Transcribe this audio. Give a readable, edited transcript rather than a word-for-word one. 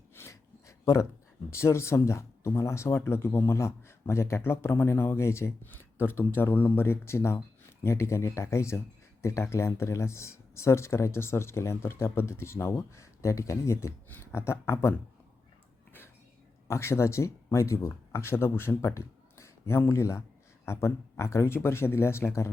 परत जर समजा तुम्हाला असं वाटलं की बा मला माझ्या कॅटलॉगप्रमाणे नावं घ्यायचे, तर तुमच्या रोल नंबर 1चे नाव या ठिकाणी टाकायचं. ते टाकल्यानंतर याला सर्च करायचं. सर्च केल्यानंतर त्या पद्धतीची नावं त्या ठिकाणी येतील. आता आपण अक्षदाची माहिती भरू. अक्षदा भूषण पाटील ह्या मुलीला आपण 11वीची परीक्षा दिली असल्याकारणाने.